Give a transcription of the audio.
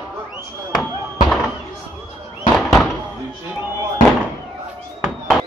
Bize bir şey.